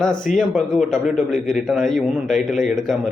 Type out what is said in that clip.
ஆனால் சிஎம் பங்கு ஒரு WWEக்கு ரிட்டர்ன் ஆகி இன்னும் டைட்டிலை எடுக்காம.